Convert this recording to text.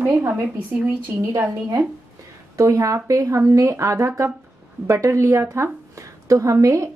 में हमें पिसी हुई चीनी डालनी है। तो यहाँ पे हमने आधा कप बटर लिया था, तो हमें